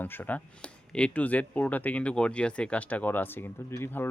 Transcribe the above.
অংশটা A to Z পুরোটাতে কিন্তু gorgeous এই কাজটা করা আছে কিন্তু। যদি ভালো।